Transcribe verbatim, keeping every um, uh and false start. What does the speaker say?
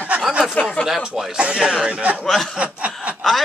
I'm not falling for that twice. I'll tell you right now. Well, I.